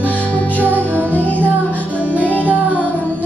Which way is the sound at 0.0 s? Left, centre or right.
Right.